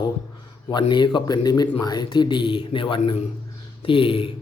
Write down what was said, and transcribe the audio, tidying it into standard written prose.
วันนี้ก็เป็นนิมิตหมายที่ดีในวันหนึ่ง ที่